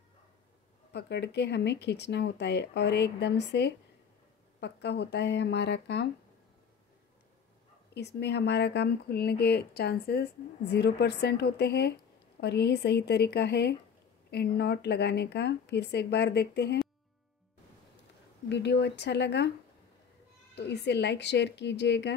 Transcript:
पकड़ के हमें खींचना होता है और एकदम से पक्का होता है हमारा काम। इसमें हमारा काम खुलने के चांसेस 0% होते हैं और यही सही तरीका है एंड not लगाने का। फिर से एक बार देखते हैं। वीडियो अच्छा लगा तो इसे लाइक शेयर कीजिएगा।